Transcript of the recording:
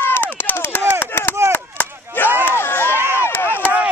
Push him away! Push him away!